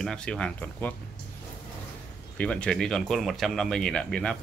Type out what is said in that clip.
Áp siêu hàng toàn quốc. Phí vận chuyển đi toàn quốc là 150.000 ạ. Biến áp.